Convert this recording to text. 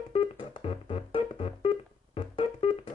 (no speech)